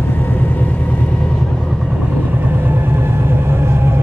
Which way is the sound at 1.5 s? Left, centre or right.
Centre.